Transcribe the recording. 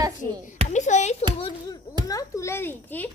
আমি এই সবুজগুলো তুলে দিচ্ছি।